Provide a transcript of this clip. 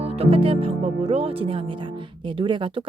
똑같은 방법으로 진행합니다. 네, 노래가 똑같.